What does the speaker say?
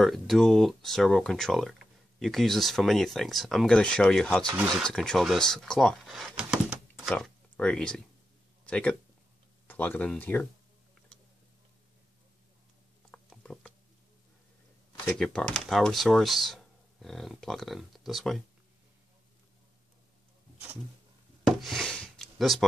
Dual servo controller. You can use this for many things. I'm going to show you how to use it to control this claw. So, very easy. Take it, plug it in here. Take your power source and plug it in this way. This point.